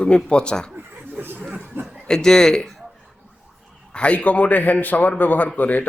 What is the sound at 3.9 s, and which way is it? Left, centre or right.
Speech, left.